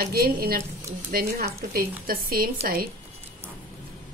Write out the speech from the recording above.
Again, then you have to take the same side.